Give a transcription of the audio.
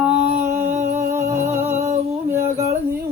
હું મેઘાળની.